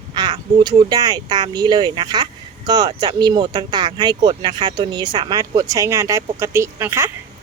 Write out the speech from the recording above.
บลูทูธได้ตามนี้เลยนะคะ ก็จะมีโหมดต่างๆ ให้กดนะคะ ตัวนี้สามารถกดใช้งานได้ปกตินะคะ